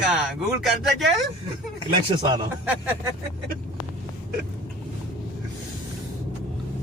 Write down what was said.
Google correct. ലക്ഷ്യസ്ഥാനം.